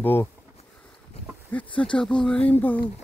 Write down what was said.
It's a double rainbow.